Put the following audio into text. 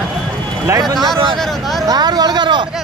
Light बंद करो। तार वळगारो।